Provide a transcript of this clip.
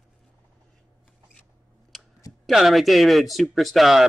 Connor McDavid, Superstar,